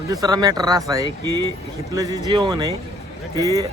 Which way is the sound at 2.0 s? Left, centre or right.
Centre.